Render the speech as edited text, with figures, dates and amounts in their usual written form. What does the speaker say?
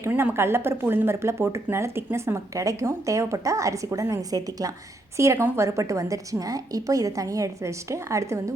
நம்ம கடலப்பருப்பு உளுந்து பருப்புலாம் போட்டுக்கனால திக்னஸ் நமக்கு கிடைக்கும். தேவைப்பட்டால் அரிசி கூட நீங்கள் சேர்த்திக்கலாம். சீரகம் வறுப்பட்டு வந்துடுச்சுங்க. இப்போ இதை தனியாக எடுத்து வச்சுட்டு அடுத்து வந்து